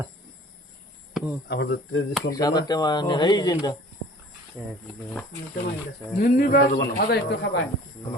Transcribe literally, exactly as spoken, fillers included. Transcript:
আবার দিছিলাম। সাদা টেমা এই জেন্ডা। নিনিবা আদায় তো খাবাই।